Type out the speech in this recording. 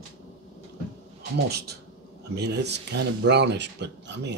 Almost. I mean, it's kind of brownish, but I mean,